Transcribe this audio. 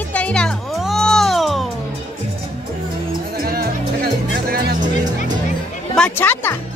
Mira, oh. Bachata.